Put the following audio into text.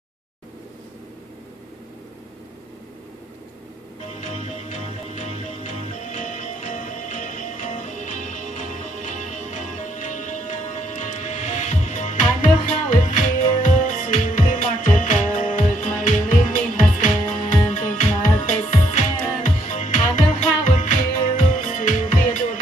I know how it feels to be marked at birth. My really mean husband thinks my face is sin. I know how it feels to be adored.